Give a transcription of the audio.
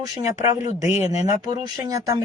Порушення прав людини, на порушення там.